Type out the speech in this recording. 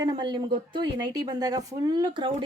ನಮ್ಮಲ್ಲಿ ನಿಮ್ಗೆ ಗೊತ್ತು, ಈ ನೈಟಿ ಬಂದಾಗ ಫುಲ್ ಕ್ರೌಡ್.